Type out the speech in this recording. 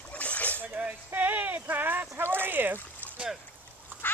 Hi guys. Hey, Pop. How are you? Good.